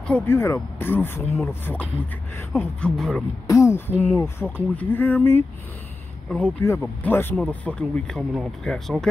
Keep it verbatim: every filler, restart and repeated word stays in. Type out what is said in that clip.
Hope you had a beautiful motherfucking weekend. I hope you had a beautiful motherfucking weekend. You hear me? I hope you have a blessed motherfucking week coming on, cats, okay?